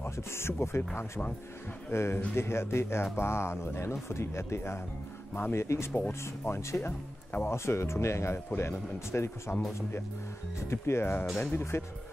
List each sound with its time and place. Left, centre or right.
0.0 s speech: left
1.9 s speech: left
10.7 s speech: left